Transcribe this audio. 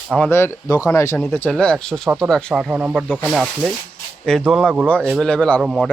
আমাদের দোকানে এসে নিতে চাইলে 117, 118 নম্বর দোকানে আসলেই এই দোলনাগুলো অ্যাভেলেবেল, আরও মডেল।